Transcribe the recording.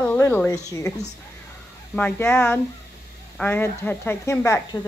Little issues. My dad, I had to take him back to